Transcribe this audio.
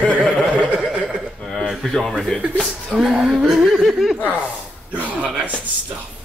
All right, put your arm right here. Oh, that's the stuff.